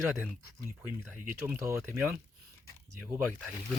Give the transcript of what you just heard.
되는 부분이 보입니다. 이게 좀 더 되면 이제 호박이 다 익은.